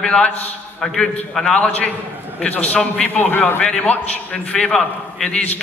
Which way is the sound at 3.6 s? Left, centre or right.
Left.